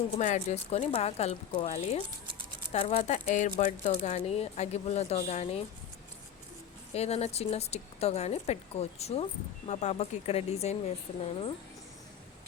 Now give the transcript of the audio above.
కుంకుమ యాడ్ చేసుకొని బాగా కలుపుకోవాలి. తర్వాత ఎయిర్ బడ్తో కానీ, అగ్గిపుల్లతో కానీ, ఏదైనా చిన్న స్టిక్తో కానీ పెట్టుకోవచ్చు. మా పాపకి ఇక్కడ డిజైన్ వేస్తున్నాను.